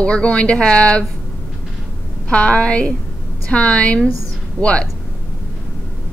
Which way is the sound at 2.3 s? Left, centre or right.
Centre.